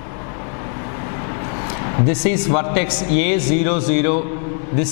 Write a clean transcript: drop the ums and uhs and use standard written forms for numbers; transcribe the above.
This is vertex A00, this